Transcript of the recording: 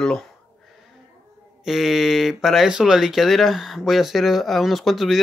Para eso la liqueadera voy a hacer a unos cuantos videos.